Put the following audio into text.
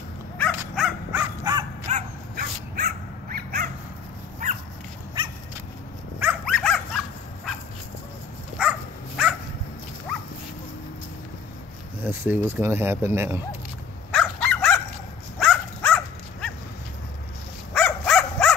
Let's see what's going to happen now.